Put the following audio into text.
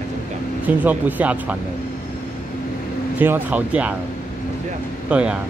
听说不下船了，听说吵架了。吵架？对啊。